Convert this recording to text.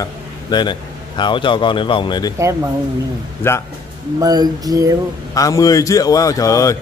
Đây này, tháo cho con cái vòng này đi. Cái vòng. Dạ. 10 triệu. À 10 triệu á, trời ơi.